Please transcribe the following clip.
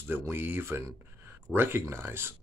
than we even recognize.